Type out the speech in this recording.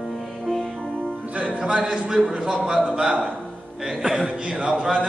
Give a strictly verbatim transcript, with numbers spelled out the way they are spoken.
Let me tell you, come back next week, we're gonna talk about the valley. And, and again, I was right now.